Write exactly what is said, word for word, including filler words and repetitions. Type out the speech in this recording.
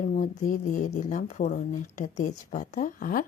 এর মধ্যেই দিয়ে দিলাম ফোড়নে একটা তেজপাতা আর।